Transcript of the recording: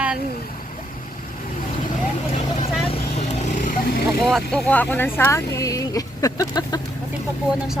Kukuha ako ng saging. Pati pagkuha ng.